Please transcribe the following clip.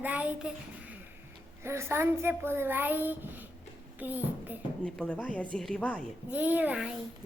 Дайте, що сонце поливає квіти. Не поливає, а зігріває. Зігріває.